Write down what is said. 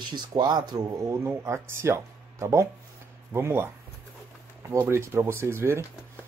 X4 ou no axial, tá bom? Vamos lá. Vou abrir aqui para vocês verem.